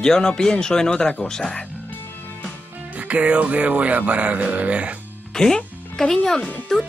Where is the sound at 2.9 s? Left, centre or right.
Right.